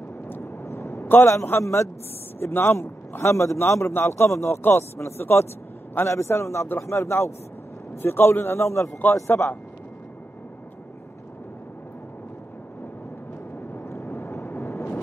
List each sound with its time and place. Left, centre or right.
0.4 s vehicle: left
1.0 s a sound: left
1.3 s speech: left
1.6 s a man's voice: left
2.4 s a man's voice: left
9.0 s speech: left
13.8 s vehicle: left